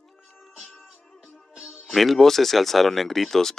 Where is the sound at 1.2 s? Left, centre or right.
Centre.